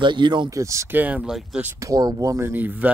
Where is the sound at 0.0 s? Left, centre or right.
Right.